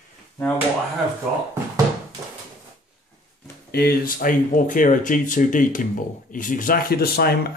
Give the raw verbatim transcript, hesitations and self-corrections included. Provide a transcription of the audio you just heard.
Now what I have got is a Walkera G two D gimbal. It's exactly the same.